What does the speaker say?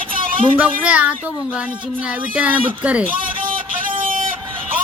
भुंगा कुठे? हा तो भुंगा आणि चिमण्या विटण आणि बुतकर आहे.